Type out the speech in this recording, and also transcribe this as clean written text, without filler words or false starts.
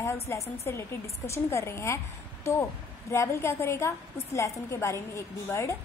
है, उस लेसन से रिलेटेड डिस्कशन कर रहे हैं, तो रेबल क्या करेगा, उस लेसन के बारे में एक भी वर्ड।